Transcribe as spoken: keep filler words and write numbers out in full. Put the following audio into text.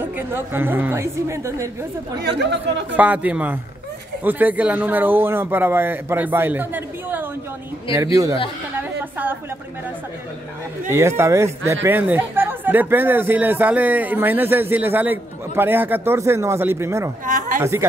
Que no conozco, ahí sí me ando nerviosa porque no conozco. Fátima, usted que es la número uno para, para el baile. Nerviuda, don Johnny. Nerviuda. Porque la vez pasada fui la primera en salir eliminada. Y esta vez depende. Depende si le sale, imagínese si le sale pareja catorce, no va a salir primero. Así que.